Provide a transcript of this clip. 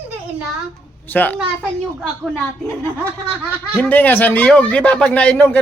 Hindi na. Kung nasa nyug ako natin. Hindi nga sa niyog. Di ba pag nainom ka